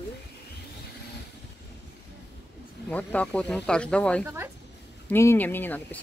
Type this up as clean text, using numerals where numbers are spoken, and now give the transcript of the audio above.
Вот так вот. Ну, Таш, давай. Не-не-не, мне не надо, спасибо.